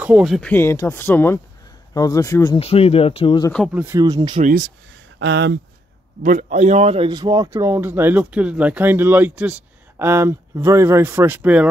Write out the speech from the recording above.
Coat of paint off someone. Now there's a Fusion 3 there too. There's a couple of Fusion 3s. But I just walked around it and I looked at it and I kind of liked it. Very, very fresh baler.